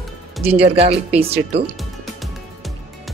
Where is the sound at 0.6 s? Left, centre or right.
Right.